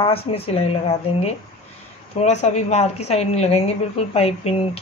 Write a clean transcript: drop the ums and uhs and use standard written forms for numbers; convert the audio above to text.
पास में सिलाई लगा देंगे, थोड़ा सा भी बाहर की साइड नहीं लगाएंगे, बिल्कुल पाइपिंग।